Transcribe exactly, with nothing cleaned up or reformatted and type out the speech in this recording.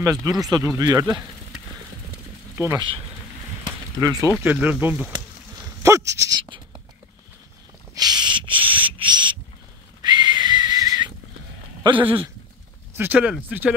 Durursa durduğu yerde donar. Böyle bir soğuk ki ellerim dondu. Hadi hadi hadi. Sirkelenin, sirkelenin.